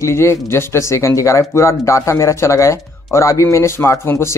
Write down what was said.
लीजिए, just second दिखा रहा है, पूरा डाटा मेरा चला गया है। और अभी मैंने स्मार्टफोन को